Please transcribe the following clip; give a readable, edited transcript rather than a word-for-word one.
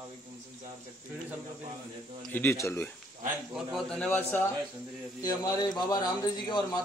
Video चालू है। बहुत बहुत धन्यवाद साहब। ये हमारे बाबा रामदेव जी के और।